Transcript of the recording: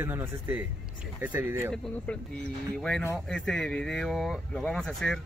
Haciéndonos este video. Y bueno, este video lo vamos a hacer.